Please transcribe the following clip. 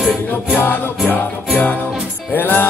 Piano piano piano e la.